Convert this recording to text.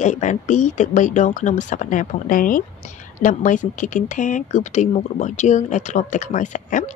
ឲ្យបាន2ទៅ3ដងក្នុងមួយសប្តាហ៍ផងដែរ ដើម្បីសង្កេតឃើញថាគឺផ្ទៃមុខរបស់យើងដែលធ្លាប់តែខ្មៅស្អាប់។